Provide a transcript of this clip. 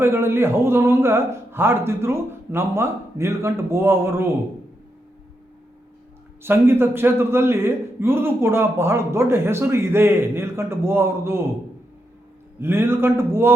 ಸಭೆಗಳಲ್ಲಿ ಹೌದನ್ನೋಂಗ ಹಾಡ್ತಿದ್ರು ನಮ್ಮ ನೀಲಕಂಠ ಬುವಾ ಅವರು. ಸಂಗೀತ ಕ್ಷೇತ್ರದಲ್ಲಿ ಇವ್ರದ್ದು ಕೂಡ ಬಹಳ ದೊಡ್ಡ ಹೆಸರು ಇದೆ ನೀಲಕಂಠ ಬುವಾ ಅವ್ರದ್ದು. ನೀಲಕಂಠ ಬುವಾ.